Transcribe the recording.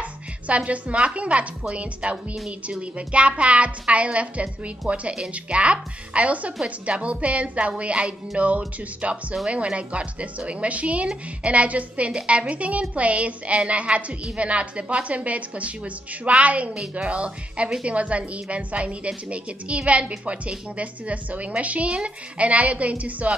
So I'm just marking that point that we need to leave a gap at. I left a 3/4 inch gap. I also put double pins, that way I know to stop sewing when I got to the sewing machine. And I just pinned everything in place, and I had to even out the bottom bit because she was trying me, girl. Everything was uneven, so I needed to make it even before taking this to the sewing machine. And now you're going to sew up